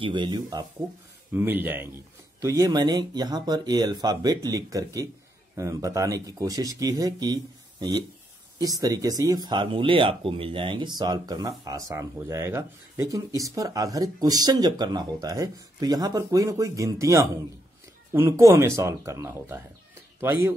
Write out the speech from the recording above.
की वैल्यू आपको मिल जाएंगी। तो ये मैंने यहाँ पर ये अल्फाबेट लिख करके बताने की कोशिश की है कि ये इस तरीके से ये फार्मूले आपको मिल जाएंगे, सॉल्व करना आसान हो जाएगा। लेकिन इस पर आधारित क्वेश्चन जब करना होता है तो यहाँ पर कोई ना कोई गिनतियां होंगी, उनको हमें सॉल्व करना होता है। तो आइए।